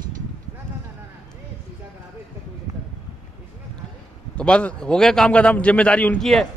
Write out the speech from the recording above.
तो बस हो गया काम खत्म, जिम्मेदारी उनकी है।